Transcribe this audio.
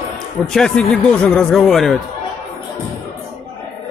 Участник не должен разговаривать.